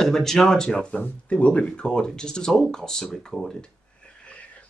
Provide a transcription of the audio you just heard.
The majority of them, they will be recorded, just as all costs are recorded.